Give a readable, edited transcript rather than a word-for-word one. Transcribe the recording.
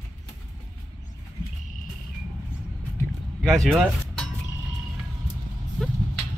You guys hear that?